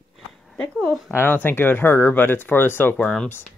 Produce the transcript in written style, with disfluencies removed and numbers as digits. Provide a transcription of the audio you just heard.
They're cool. I don't think it would hurt her, but it's for the silkworms.